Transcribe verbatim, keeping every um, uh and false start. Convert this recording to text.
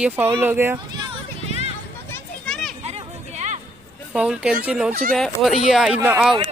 ये फाउल हो गया, फाउल कैंसिल हो चुका है। और ये आईना आउट।